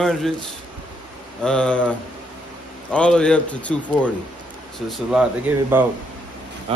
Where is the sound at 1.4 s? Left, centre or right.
Centre.